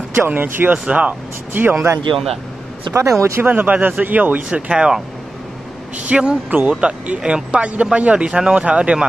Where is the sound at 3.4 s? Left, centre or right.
Right.